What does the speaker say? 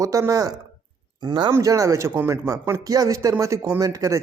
પોતાના નામ જણાવે છે કોમેન્ટમાં, પણ કયા વિસ્તારમાંથી કોમેન્ટ કરે.